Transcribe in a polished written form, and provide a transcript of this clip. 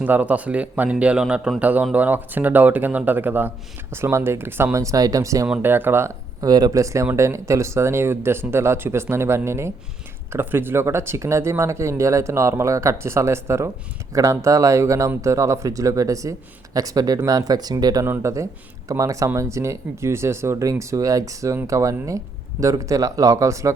తర్వాత అసలు మన ఇండియాలో ఉన్నట్టు ఉంటుందో ఉండదో అని ఒక చిన్న డౌట్ కింద ఉంటుంది కదా. అసలు మన దగ్గరికి సంబంధించిన ఐటమ్స్ ఏముంటాయి, అక్కడ వేరే ప్లేస్లో ఏముంటాయని తెలుస్తుందని ఈ ఉద్దేశంతో ఇలా చూపిస్తున్నాను ఇవన్నీ. ఇక్కడ ఫ్రిడ్జ్లో కూడా చికెన్ అది మనకి ఇండియాలో అయితే నార్మల్గా కట్ చేసి అలా ఇస్తారు. ఇక్కడ అంతా లైవ్గానే అమ్ముతారు. అలా ఫ్రిడ్జ్లో పెట్టేసి expire date, manufacturing date అని ఉంటుంది. ఇంకా మనకు సంబంధించిన juices, drinks, eggs ఇంకా అవన్నీ దొరుకుతాయి ఇలా లోకల్స్లో.